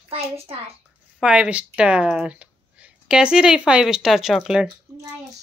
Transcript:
5 star. 5 star. कैसी रही 5 star chocolate?